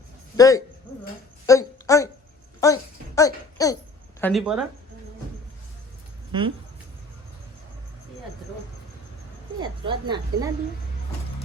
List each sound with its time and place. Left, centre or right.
0.3 s a woman's voice: centre
3.2 s a sound: centre
4.2 s speech: centre
6.3 s speech: centre
9.6 s speech: centre